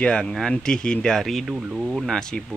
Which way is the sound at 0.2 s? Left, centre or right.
Centre.